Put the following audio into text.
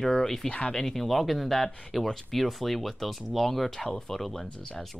If you have anything longer than that, it works beautifully with those longer telephoto lenses as